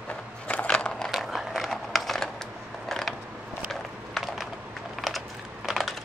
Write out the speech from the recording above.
Look.